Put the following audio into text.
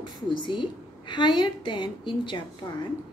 Fuji higher than in Japan.